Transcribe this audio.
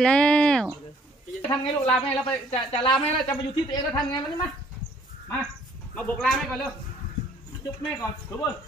แล้ว ทำไงลูกลาแม่แล้วไปจะลาแม่แล้วจะมาอยู่ที่ตัวเองแล้วทำไงมานี่มา มาบอกลาแม่ก่อนเร็ว จุ๊บแม่ก่อนทุกคน